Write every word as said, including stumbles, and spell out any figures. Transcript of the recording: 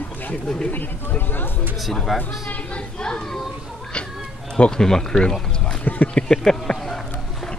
See the vibes? Welcome to my crib. Welcome to my crib.